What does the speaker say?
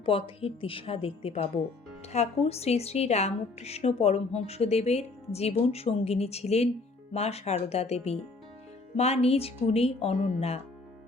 পথের দিশা দেখতে পাব। ঠাকুর শ্রী শ্রী রামকৃষ্ণ পরমহংসদেবের জীবন সঙ্গিনী ছিলেন মা সারদা দেবী। মা নিজ গুণেই অনন্যা।